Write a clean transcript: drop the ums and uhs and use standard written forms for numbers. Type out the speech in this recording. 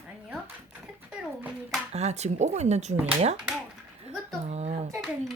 아니요, 택배로 옵니다. 아, 지금 오고 있는 중이에요? 네, 이것도 어. 합체된.